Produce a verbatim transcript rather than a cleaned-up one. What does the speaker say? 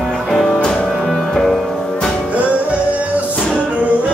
Hey,